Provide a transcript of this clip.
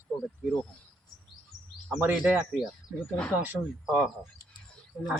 কীরকম, আমার এটাই আক্রিয়া। এটা তোর একটা আসামি। হ্যাঁ হ্যাঁ।